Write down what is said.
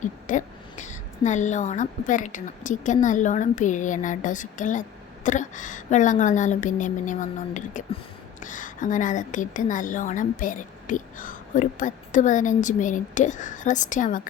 ഇട്ട് നല്ലോണം പുരട്ടണം. ചിക്കൻ നല്ലോണം പിഴിയണം കേട്ടോ. ചിക്കനിൽ എത്ര വെള്ളം കളഞ്ഞാലും പിന്നെയും പിന്നെയും വന്നുകൊണ്ടിരിക്കും. അങ്ങനെ അതൊക്കെ ഇട്ട് നല്ലോണം പുരട്ടി ഒരു 10-15 മിനിറ്റ് റെസ്റ്റ് ചെയ്യാൻ വെക്കണം.